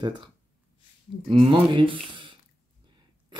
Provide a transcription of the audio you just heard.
Peut-être. Mangriff.